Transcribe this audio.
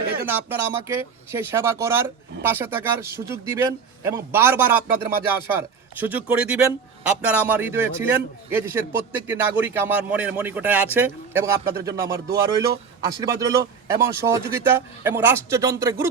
এই জন্য আপনারা আমাকে সেই সেবা করার, পাশে থাকার সুযোগ দিবেন এবং বারবার আপনাদের মাঝে আসার সুযোগ করে দিবেন। আপনারা আমার হৃদয়ে ছিলেন, এ দেশের প্রত্যেকটি নাগরিক আমার মনের মণিকোঠায় আছে এবং আপনাদের জন্য আমার দোয়া রইল, আশীর্বাদ রইল এবং সহযোগিতা এবং রাষ্ট্রযন্ত্রের গুরুত্ব।